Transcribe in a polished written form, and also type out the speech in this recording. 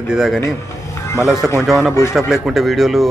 ఇదా కానీ మళ్ళీ వస్తే కొంచెం అన్నా బూస్టప్ లేకుంటే వీడియోలు.